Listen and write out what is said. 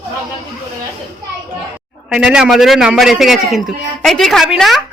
Finally আমাদেরও number এসে গেছে কিন্তু। এই তুই খাবি না?